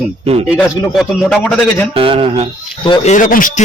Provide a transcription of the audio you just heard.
এই গাছগুলো কত মোটা মোটা দেখেছেন? হ্যাঁ হ্যাঁ হ্যাঁ। তো এইরকম।